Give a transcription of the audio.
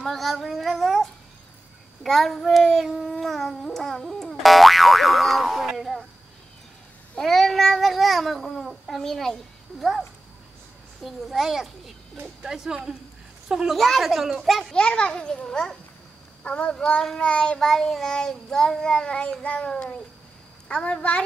আমার গার্লফ্রেন্ড তো গার্লফ্রেন্ড এটা না দেখলে আমার কোনো আমি নাই। টাইসন চলো বাসায় চলো। আমার ঘর নাই, বাড়ি নাই, দরজা নাই, জানালা নাই, আমার বাড়ি।